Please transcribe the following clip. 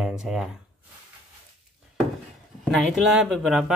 Saya. Nah, itulah beberapa.